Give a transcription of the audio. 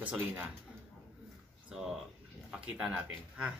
Gasolina. So, pakita natin, ha?